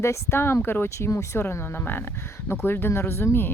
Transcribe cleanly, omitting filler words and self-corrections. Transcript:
Десь там, коротше, йому все одно на мене. Ну, коли людина розуміє.